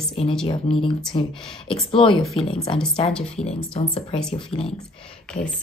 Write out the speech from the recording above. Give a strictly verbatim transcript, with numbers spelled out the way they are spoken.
Energy of needing to explore your feelings, understand your feelings, don't suppress your feelings. Okay, so.